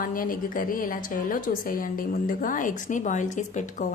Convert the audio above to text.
Onion egg curry ఎలా చేయాలో చూసేయండి. ముందుగా ఎగ్స్ని బాయిల్ చేసి పెట్టుకోవాలి.